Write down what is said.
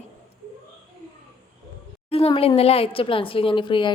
ഇത് നമ്മൾ ഇന്നലെ അയച്ച പ്ലാന്റ്സിൽ ഞാൻ ഫ്രീ.